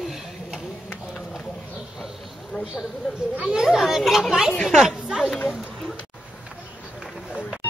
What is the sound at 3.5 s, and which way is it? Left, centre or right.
Chatter, centre.